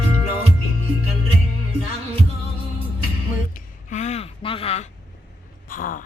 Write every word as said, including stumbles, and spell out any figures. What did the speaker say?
น้องบิดกันเร่งดังก้อง มือ อ่านะคะ พอ